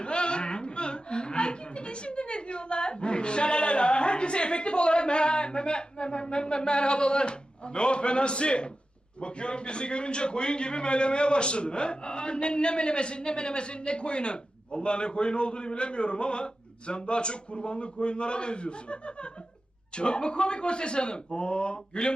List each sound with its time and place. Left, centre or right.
0.0 s chuckle: left
9.2 s a man's voice: left